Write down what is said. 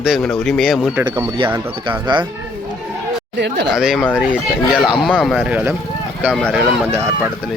எங்களோட உரிமையை மீட்டெடுக்க முடியாதுன்றதுக்காக. அதே மாதிரி இந்தியாவில் அம்மாமார்களும் அக்காமார்களும் அந்த ஆர்ப்பாட்டத்தில்.